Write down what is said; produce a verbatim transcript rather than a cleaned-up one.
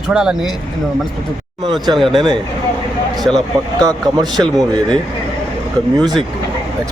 చూడాలని నేను మనస్ఫూర్తి మనం వచ్చాను కదా నేనే. చాలా పక్కా కమర్షియల్ మూవీ ఇది. ఒక మ్యూజిక్.